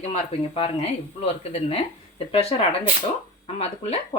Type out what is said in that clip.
அதிகமாக இருக்கும். இங்கே பாருங்கள் எவ்வளோ இருக்குதுன்னு. இந்த ப்ரெஷர் அடங்கட்டும். நம்ம அதுக்குள்ளே.